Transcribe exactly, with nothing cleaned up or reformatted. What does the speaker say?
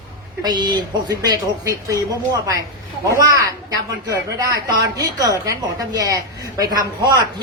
ปีหกสิบเอ็ดหกสิบปีมั่วๆไป เพราะว่าจำวันเกิดไม่ได้ ตอนที่เกิดนั้นหมอตำแยไปทำคลอดที่